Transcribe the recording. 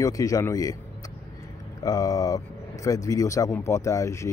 Yo, kijan nou ye? Fè videyo sa pou m pataje.